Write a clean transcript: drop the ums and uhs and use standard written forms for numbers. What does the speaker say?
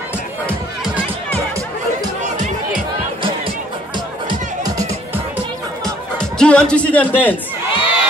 Do you want to see them dance?